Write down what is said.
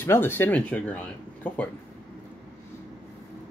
Smell the cinnamon sugar on it. Go for it.